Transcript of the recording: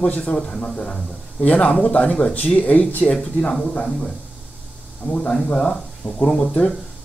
것이 서로 닮았다라는 거야. 얘는 아무것도 아닌 거야. GHFD는 아무것도 아닌 거야. 아무것도 아닌 거야. 그런 것들.